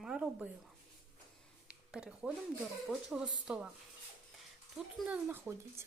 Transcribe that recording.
Робила. Переходимо до робочого стола. Тут у нас знаходяться.